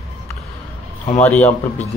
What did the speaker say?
हमारे यहाँ पर।